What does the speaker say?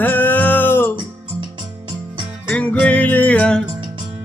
Hell ingredients.